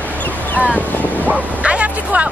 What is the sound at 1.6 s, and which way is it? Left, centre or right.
Speech, right.